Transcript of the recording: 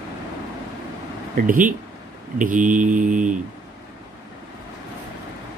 ఢి ఢీ.